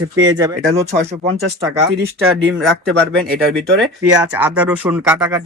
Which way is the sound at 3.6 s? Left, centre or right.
Centre.